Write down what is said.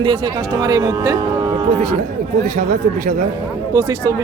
দিয়েছে কাস্টমার এই মুহূর্তে? 25,000, 24,000। 25-24।